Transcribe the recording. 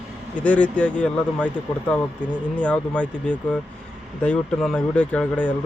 ಇದೇ ರೀತಿಯಾಗಿ ಎಲ್ಲದು ಮಾಹಿತಿ ಕೊಡ್ತಾ ಹೋಗ್ತೀನಿ. ಇನ್ನು ಯಾವುದು ಮಾಹಿತಿ ಬೇಕು, ದಯವಿಟ್ಟು ನನ್ನ ವಿಡಿಯೋ ಕೆಳಗಡೆ ಎಲ್ಲರೂ.